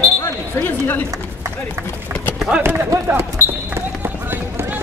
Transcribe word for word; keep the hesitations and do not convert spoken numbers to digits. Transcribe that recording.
Dale, seguí así, dale. Dale. Dale, vuelta.